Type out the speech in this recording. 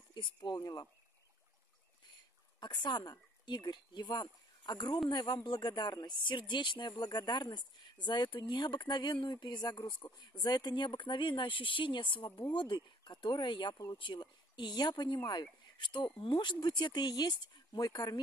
Исполнила. Оксана, Игорь, Ливан, огромная вам благодарность, сердечная благодарность за эту необыкновенную перезагрузку, за это необыкновенное ощущение свободы, которое я получила. И я понимаю, что, может быть, это и есть мой кармический.